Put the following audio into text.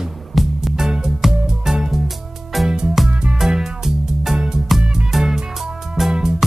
(no speech)